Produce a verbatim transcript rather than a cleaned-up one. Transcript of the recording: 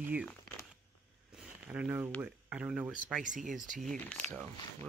You. I don't know what I don't know what spicy is to you, so we'll